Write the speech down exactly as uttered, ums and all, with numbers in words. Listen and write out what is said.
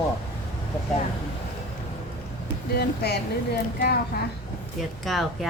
เดือนแปดหรือเดือนเก้าคะ เจ็ดเก้าจ้า